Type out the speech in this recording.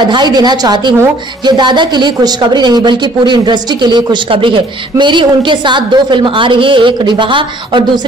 बधाई देना चाहती हूँ। ये दादा के लिए खुशखबरी नहीं बल्कि पूरी इंडस्ट्री के लिए खुशखबरी है। मेरी उनके साथ दो फिल्म आ रही है, एक रिवाह और दूसरी।